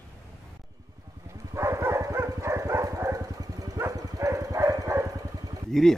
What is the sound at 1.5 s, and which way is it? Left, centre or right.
Dog, right.